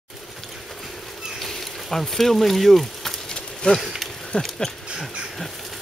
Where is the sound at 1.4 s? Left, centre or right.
Centre.